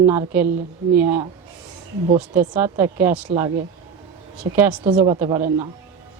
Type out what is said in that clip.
নারকেল নিয়ে বসতে চায়, তা ক্যাশ লাগে, সে ক্যাশ তো জোগাতে পারে না।